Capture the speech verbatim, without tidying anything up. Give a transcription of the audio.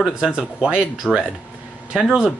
A sense of quiet dread. Tendrils of